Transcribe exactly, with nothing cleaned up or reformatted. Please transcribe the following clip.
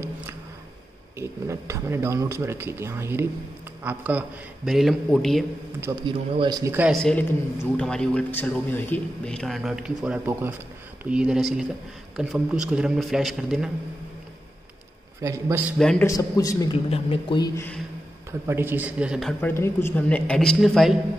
एक मिनट, मैंने डाउनलोड्स में रखी थी, हाँ ये रही आपका बेरिलम O T A जो आपकी रोम है, वो ऐसे लिखा है ऐसे है, लेकिन रूट हमारी गूगल पिक्सल रोम ही होगी based on Android Q for our Poco F. तो ये इधर ऐसे लिखा, कंफर्म टू, उसको इधर हमने फ्लैश कर देना, फ्लैश बस वेंडर सब कुछ इसमें इंक्लूडेड है। हमने कोई थर्ड पार्टी चीज़ जैसे थर्ड पार्टी नहीं कुछ भी हमने एडिशनल फाइल।